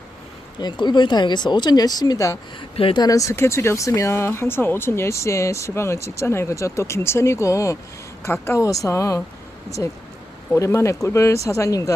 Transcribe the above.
예, 꿀벌 다육에서 오전 10시입니다. 별다른 스케줄이 없으면 항상 오전 10시에 실방을 찍잖아요. 그죠? 또 김천이고 가까워서 이제 오랜만에 꿀벌 사장님과.